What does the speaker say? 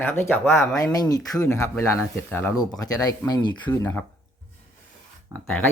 นะครับเนื่องจากว่าไม่มีคลื่นนะครับ เวลานั้นเสร็จแต่ละรูปก็จะได้ไม่มีคลื่นนะครับ แต่ก็